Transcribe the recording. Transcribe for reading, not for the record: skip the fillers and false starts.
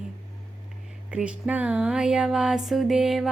കൃഷ്ണായ വാസുദേവായ.